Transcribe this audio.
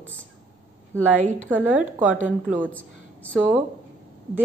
Light colored cotton clothes. So